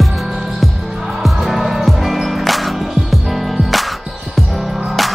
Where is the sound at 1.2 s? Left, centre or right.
Centre.